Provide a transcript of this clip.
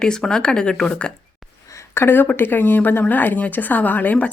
Teaspoon കടുക് ഇട്ട് കൊടുക്കുക. കടുക് പൊട്ടിക്കഴിഞ്ഞ് കഴിയുമ്പോൾ നമ്മൾ അരിഞ്ഞു വെച്ച സവാളയും